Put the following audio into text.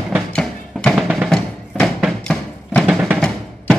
(no speech)